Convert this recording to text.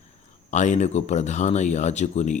ఆయనకు ప్రధాన యాజకుని.